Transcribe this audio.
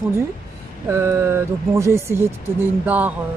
Donc bon, j'ai essayé de donner une barre.